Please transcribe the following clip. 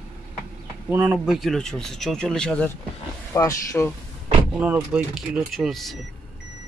89 kilo চলছে, 44,589 kilo চলছে।